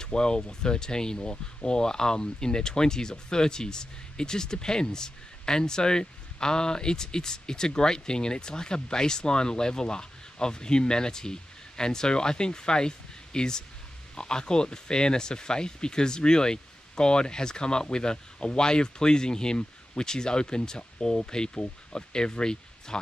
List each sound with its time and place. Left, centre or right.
0.0 s speech: centre